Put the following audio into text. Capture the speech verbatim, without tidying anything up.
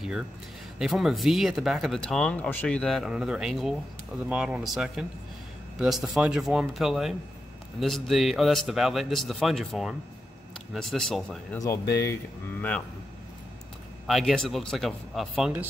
Here. They form a V at the back of the tongue. I'll show you that on another angle of the model in a second. But that's the fungiform papillae. And this is the, oh, that's the vallate. This is the fungiform. And that's this little thing. This little big mountain. I guess it looks like a, a fungus.